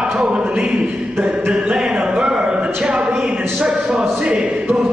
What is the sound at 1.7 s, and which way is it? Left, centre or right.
Music, centre.